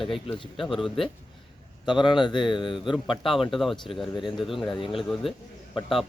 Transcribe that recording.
கைக்குள்ள வச்சுக்கிட்டு அவர் வந்து தவறான இது வெறும் பட்டா வந்துட்டு தான் வச்சுருக்காரு, வேறு எந்த இதுவும் கிடையாது. எங்களுக்கு வந்து பட்டா.